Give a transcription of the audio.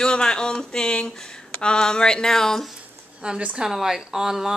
Doing my own thing. Right now, I'm just kind of like online.